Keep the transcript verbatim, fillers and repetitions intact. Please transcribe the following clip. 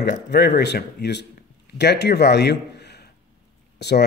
Very, very simple. You just get to your value. So